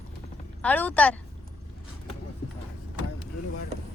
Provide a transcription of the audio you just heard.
हळू उतार.